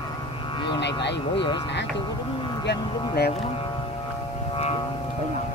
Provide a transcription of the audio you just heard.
Này tại vì bữa giờ xả chưa có đúng dân đúng lèo của nó.